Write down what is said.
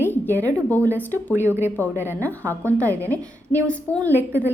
2 ಬೌಲಷ್ಟು ಪುಳಿಯೋಗರೆ ಪೌಡರನ್ನು ಹಾಕ್ಕೊತಾ ಇದ್ದೇನೆ. ನೀವು ಸ್ಪೂನ್ ಲೆಕ್ಕದಲ್ಲಿ.